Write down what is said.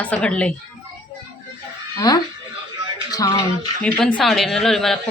असं घडलंय. हां, छान. मी पण साडी नाही लावली, मला खूप.